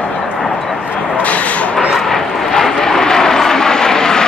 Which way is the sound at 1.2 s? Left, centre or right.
Left.